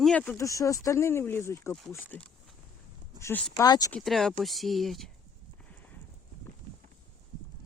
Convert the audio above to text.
Ні, тут що остальні не влізуть капусти. Що з пачки треба посіяти.